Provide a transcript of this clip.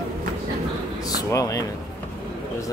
Swell, ain't it? There's